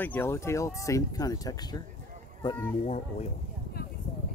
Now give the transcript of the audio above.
Like yellowtail, same kind of texture, but more oil.